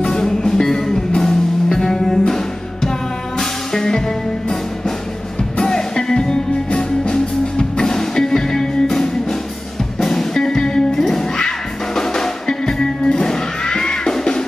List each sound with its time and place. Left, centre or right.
0.0 s music: centre